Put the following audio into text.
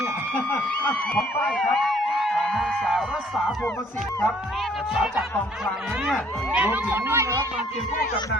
ของป้ายครับ นางสาวรัศาพรหมสิทธิ์ครับสาวจากกองคลังนะเนี่ยรวมถึงนะครับมาเคียงคู่กับนาง